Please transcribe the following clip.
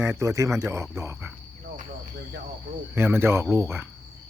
ไงตัวที่มันจะออกดอกอะ นอกดอกเดี๋ยวจะออกลูก เนี่ยมันจะออกลูกอะ